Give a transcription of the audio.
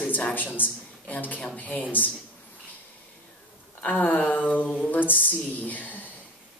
Actions and campaigns. Let's see.